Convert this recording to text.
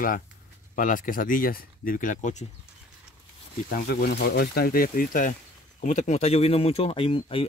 Para las quesadillas de huitlacoche. Y están re buenos. Ahora ahorita, como está lloviendo mucho, hay